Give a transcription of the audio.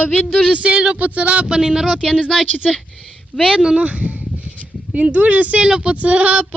Він дуже сильно поцарапаний, народ. Я не знаю, чи це видно, але він дуже сильно поцарапаний.